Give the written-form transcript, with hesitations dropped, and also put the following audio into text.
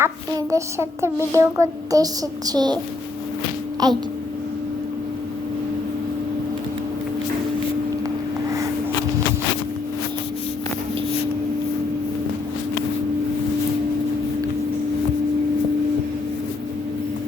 আপনাদের সাথে ভিডিও করতে এসেছি। এই।